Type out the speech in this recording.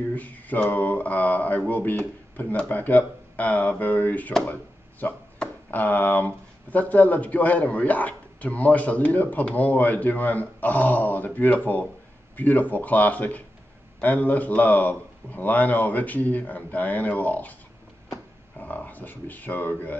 So I will be putting that back up very shortly. So with that said, let's go ahead and react to Marcelito Pomoy doing, oh, the beautiful, beautiful classic, Endless Love, with Lionel Richie and Diana Ross. This will be so good.